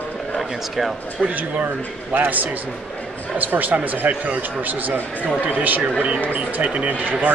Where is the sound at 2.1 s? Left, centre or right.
Right.